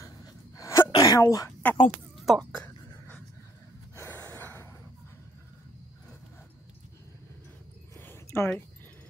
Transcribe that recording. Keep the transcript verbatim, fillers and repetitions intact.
Ow, ow, fuck. Alright.